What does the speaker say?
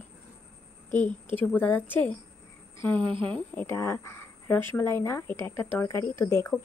কি কিছু বোঝা যাচ্ছে? হ্যাঁ হ্যাঁ হ্যাঁ, এটা রসমালাই না, এটা একটা তরকারি। তো দেখো।